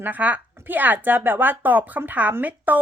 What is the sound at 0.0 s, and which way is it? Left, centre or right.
A woman's voice, right.